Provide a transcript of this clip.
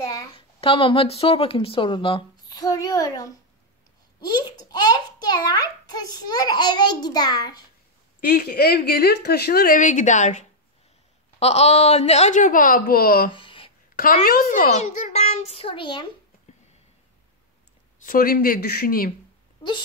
Tamam, hadi sor bakayım sorunu. Soruyorum. İlk ev gelir, taşınır eve gider. İlk ev gelir, taşınır eve gider. Aa, ne acaba bu? Kamyon mu? Sorayım, dur ben bir sorayım. Sorayım diye düşüneyim.